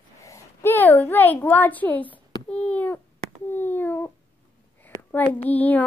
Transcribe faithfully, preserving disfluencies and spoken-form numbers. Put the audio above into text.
Dude, like, watch this. Like, you.